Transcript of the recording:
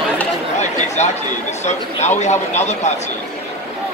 Right, exactly. So now we have another pattern.